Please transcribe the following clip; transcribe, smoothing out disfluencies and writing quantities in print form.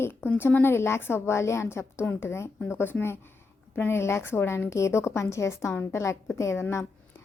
కొంచెమన్నా రిలాక్స్ అవ్వాలి అని చెప్తూ ఉంటుంది. అందుకోసమే ఎప్పుడైనా రిలాక్స్ అవ్వడానికి ఏదో ఒక పని చేస్తూ ఉంటా, లేకపోతే ఏదన్నా.